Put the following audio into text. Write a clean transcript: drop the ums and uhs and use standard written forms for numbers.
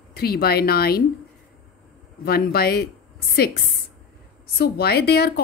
3 by 9, 1 by 6. So why they are